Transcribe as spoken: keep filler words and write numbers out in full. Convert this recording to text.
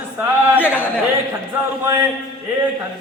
साठ, एक हजार रुपये, एक.